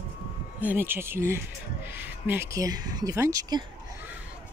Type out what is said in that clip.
Замечательные мягкие диванчики.